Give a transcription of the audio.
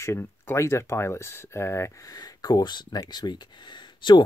Glider Pilots course next week. So